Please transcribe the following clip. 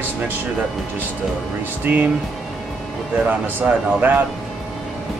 Mixture that we just re-steamed. Put that on the side. Now that